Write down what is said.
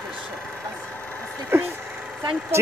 Vas-y, on se les fait 5.